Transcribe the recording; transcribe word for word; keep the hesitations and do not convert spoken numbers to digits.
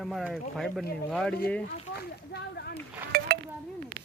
અમારા એક ભાઈબંધની વાડીએ.